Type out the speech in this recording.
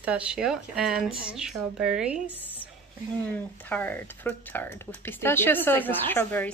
Pistachio and strawberries. Tart, fruit tart with pistachio sauce and strawberry.